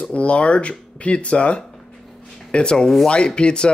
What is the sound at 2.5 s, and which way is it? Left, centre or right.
Speech, left.